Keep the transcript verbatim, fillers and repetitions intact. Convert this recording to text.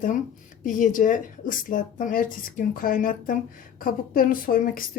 Bir gece ıslattım. Ertesi gün kaynattım. Kabuklarını soymak istiyorum.